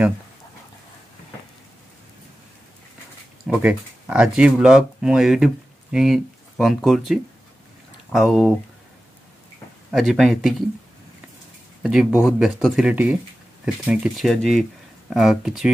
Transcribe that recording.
Okay, ଆଜି blog ମୁଁ ଏଇଠି ହିଁ ବନ୍ଦ କରୁଛି। ଆଉ ଆଜି ପାଇଁ ଏତିକି। ଆଜି ବହୁତ ବ୍ୟସ୍ତ ଥିଲି ଟିକେ, ସେଥିପାଇଁ କିଛି ଆଜି କିଛି।